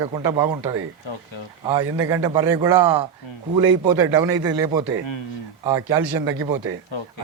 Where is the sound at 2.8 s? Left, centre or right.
Right.